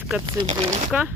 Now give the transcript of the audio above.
Цибулька.